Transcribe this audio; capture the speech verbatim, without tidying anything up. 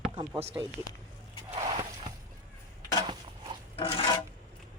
Compost అయింది.